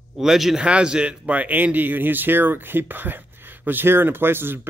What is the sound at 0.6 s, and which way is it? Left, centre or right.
Speech, centre.